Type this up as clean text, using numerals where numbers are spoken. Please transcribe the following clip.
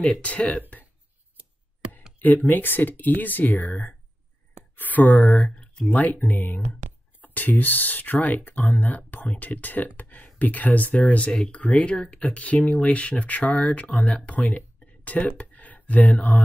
Tip, it makes it easier for lightning to strike on that pointed tip because there is a greater accumulation of charge on that pointed tip than on